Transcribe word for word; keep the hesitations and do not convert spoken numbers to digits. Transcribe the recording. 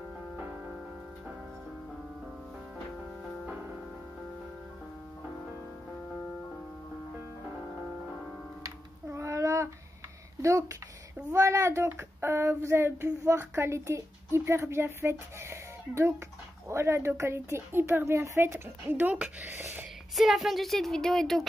Voilà. Donc, voilà, donc euh, vous avez pu voir qu'elle était hyper bien faite. Donc, voilà, donc elle était hyper bien faite. Donc, c'est la fin de cette vidéo et donc.